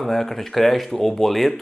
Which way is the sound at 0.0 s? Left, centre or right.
Centre.